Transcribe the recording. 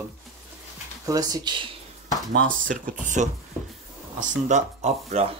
Klasik Monster kutusu. Aslında Abra.